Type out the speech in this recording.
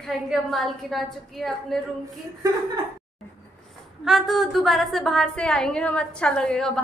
दिखाएंगे। अब मालकिन आ चुकी है अपने रूम की। हाँ तो दोबारा से बाहर से आएंगे हम, अच्छा लगेगा।